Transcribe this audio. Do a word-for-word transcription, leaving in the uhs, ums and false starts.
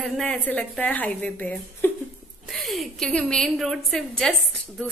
ना ऐसे लगता है हाईवे पे है क्योंकि मेन रोड से जस्ट।